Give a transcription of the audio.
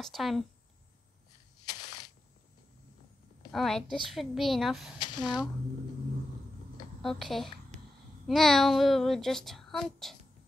Time. Alright, this should be enough now. Okay. Now we will just hunt.